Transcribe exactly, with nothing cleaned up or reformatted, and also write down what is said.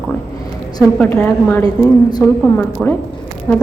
ಸ್ವಲ್ಪ ಡ್ರ್ಯಾಗ್ ಮಾಡಿದ್ದೀನಿ, ಇನ್ನೊಂದು ಸ್ವಲ್ಪ ಮಾಡ್ಕೊಳ್ಳಿ.